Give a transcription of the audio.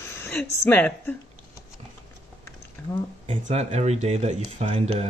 Smith. It's not every day that you find a